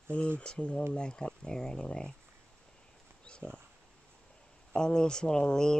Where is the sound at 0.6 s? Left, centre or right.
Left.